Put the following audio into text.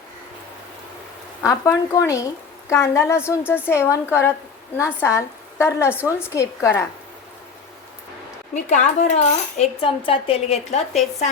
आपण कोणी कांदा लसूणचं सेवन करत नसाल तर लसूण स्किप करा. मी का बरं 1 चमचा तेल घेतलं तेच.